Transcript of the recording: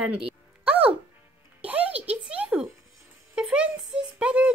Oh, hey, it's you. Your friends is better.